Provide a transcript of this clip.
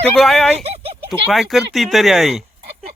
तू काय आई, तू काय करती तरी आई?